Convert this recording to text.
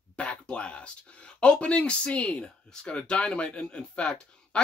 Backblast. Opening scene. It's got a dynamite. In fact, I